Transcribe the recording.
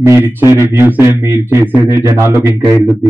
మీరు ఇచ్చే రివ్యూసే, మీరు చేసేదే జనాల్లోకి ఇంకా వెళ్ళుద్ది.